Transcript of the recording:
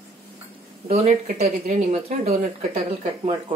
Doughnut cutter ಇದ್ರೆ ನಿಮ್ಮ ಹತ್ರ ಡೋನಟ್ ಕಟರ್ ಅಲ್ಲಿ ಕಟ್ ಮಾಡ್ಕೊಳ್ಳಿ.